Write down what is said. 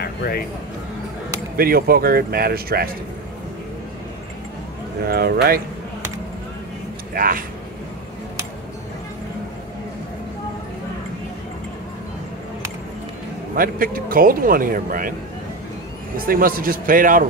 Right. Video poker, it matters drastically. All right. Ah. Might have picked a cold one here, Brian. This thing must have just played out a